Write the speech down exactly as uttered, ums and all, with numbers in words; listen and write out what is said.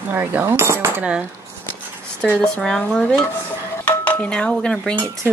There we go. Then we're gonna stir this around a little bit. Okay, now we're gonna bring it to